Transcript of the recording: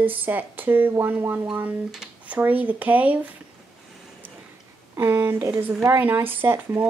Is set 21113, The Cave, and it is a very nice set from